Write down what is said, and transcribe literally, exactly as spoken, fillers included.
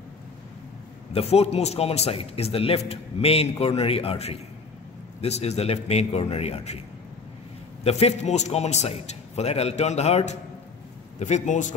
The fourth most common site is the left main coronary artery. This is the left main coronary artery. The fifth most common site, for that I'll turn the heart. The fifth most